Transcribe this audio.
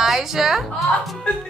Elijah.